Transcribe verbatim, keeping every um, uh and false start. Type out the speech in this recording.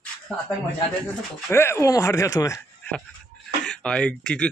आतंक मचा देते तो। ए, वो मार दिया तुम्हें। आए।